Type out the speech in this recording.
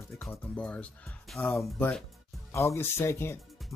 They call them bars. But August 2nd,